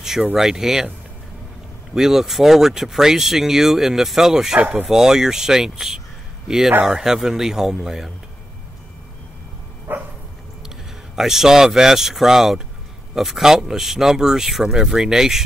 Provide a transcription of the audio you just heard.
Your right hand. We look forward to praising you in the fellowship of all your saints in our heavenly homeland. I saw a vast crowd of countless numbers from every nation,